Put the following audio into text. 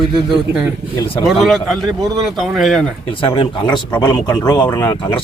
ಇದ್ದಿದ್ದು. ಇಲ್ಲ ಸರ್. ಬರುದಿಲ್ಲ ಅಲ್ರಿ, ಬರುದಿಲ್ಲ ತವನ ಹೇಳ್ಯಾನ. ಇಲ್ಲ ಸಾಹೇಬ್ರ, ನಿಮ್ಮ ಕಾಂಗ್ರೆಸ್ ಪ್ರಬಲ ಮುಖಂಡರು ಅವ್ರನ್ನ ಕಾಂಗ್ರೆಸ್.